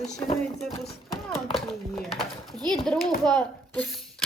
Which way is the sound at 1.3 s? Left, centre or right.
Centre.